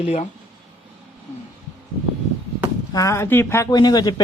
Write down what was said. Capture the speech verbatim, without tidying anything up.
เหลือง อ่าที่แพ็คไว้นี่ก็จะเป